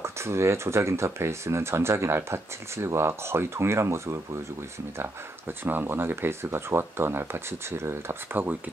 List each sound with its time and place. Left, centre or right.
0.0 s speech: right
5.5 s speech: right